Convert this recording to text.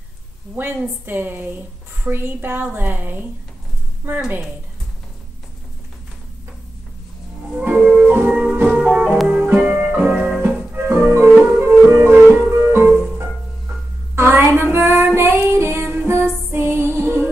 Wednesday, pre-ballet, mermaid. I'm a mermaid in the sea.